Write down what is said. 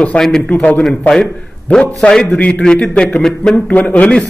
Signed in 2005, both sides reiterated their commitment to an early